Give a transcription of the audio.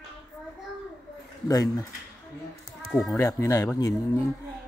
Đây này, củ nó đẹp như này, bác nhìn những.